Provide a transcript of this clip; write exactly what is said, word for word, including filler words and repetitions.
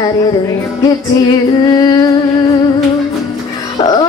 I didn't give to you. Oh.